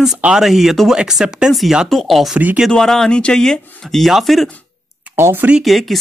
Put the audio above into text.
आ रही है तो वो एक्सेप्टेंस या तो ऑफरी के द्वारा आनी चाहिए या फिर ऑफरी के